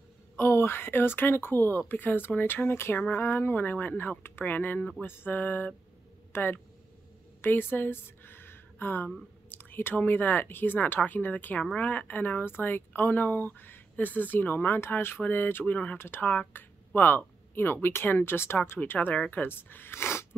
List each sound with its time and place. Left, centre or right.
0.4 s speech: left